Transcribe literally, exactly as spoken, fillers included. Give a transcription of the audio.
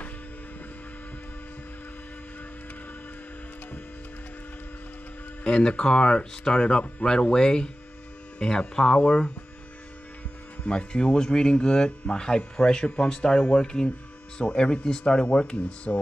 And the car started up right away. It had power. My fuel was reading good. My high pressure pump started working. So everything started working. So.